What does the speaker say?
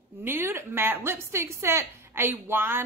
Nude matte lipstick set, a wine